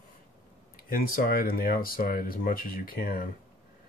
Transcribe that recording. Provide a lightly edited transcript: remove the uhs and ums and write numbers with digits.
Inside and the outside as much as you can.